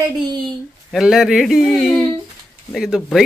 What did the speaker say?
ಎಲ್ಲ ರೆಡಿ. ಇದು.